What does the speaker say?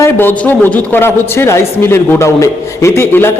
বজ্র মজুত করা হচ্ছে রাইস মিলের গোডাউনে। এতে এলাকা।